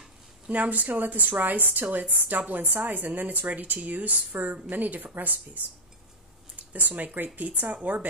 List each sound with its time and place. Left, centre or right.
0.5 s a woman's voice: right
3.4 s a woman's voice: right
6.7 s a woman's voice: right